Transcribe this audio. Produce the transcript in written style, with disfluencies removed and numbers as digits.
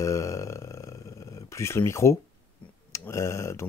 Plus le micro. Donc.